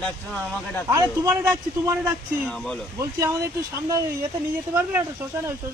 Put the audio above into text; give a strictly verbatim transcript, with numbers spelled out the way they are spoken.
ডাকছো না আমাকে ডাকছো? আরে তোমারে ডাকছি, তোমারে ডাকছি। হ্যাঁ, বলো। বলছি আমাদের একটু সামনে ইয়েতে নিয়ে যেতে পারবে একটা শ্মশানে?